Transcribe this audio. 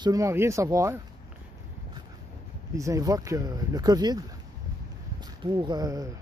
Absolument rien savoir. Ils invoquent le COVID pour